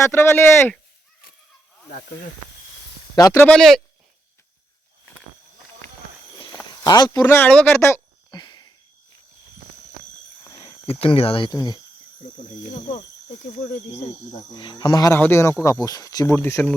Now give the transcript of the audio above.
रात्रपाले, रात्रपाले, आज पूर्ण आडवं करता. इथून घे दादा, इथून घे. नको, त्याची बुड दिसेल. हा मग हा राहू दे, नको कापूस, चिबूड दिसेल.